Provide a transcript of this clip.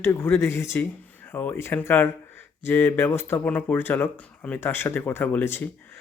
ঘুরে দেখেছি। ও এখানকার যে ব্যবস্থাপনা পরিচালক, আমি তার সাথে কথা বলেছি।